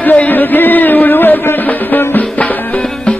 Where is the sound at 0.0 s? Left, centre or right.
Left.